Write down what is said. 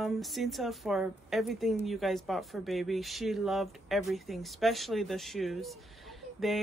Sinta, for everything you guys bought for baby. She loved everything, especially the shoes. They